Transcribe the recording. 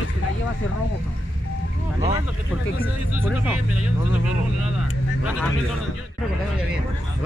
La lleva ese robo, cabrón. No, porque por eso. No.